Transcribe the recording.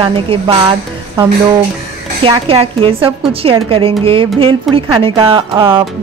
आने के बाद हम लोग क्या क्या किए सब कुछ शेयर करेंगे। भेलपुरी खाने का।